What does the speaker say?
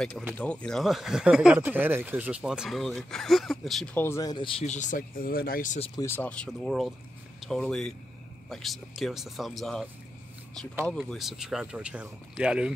Like, I'm an adult, you know? I gotta panic, there's responsibility. And she pulls in and she's just like the nicest police officer in the world. Totally, like, gave us the thumbs up. She probably subscribed to our channel. Yeah, dude.